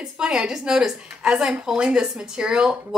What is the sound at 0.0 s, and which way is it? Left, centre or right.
A woman's voice, centre.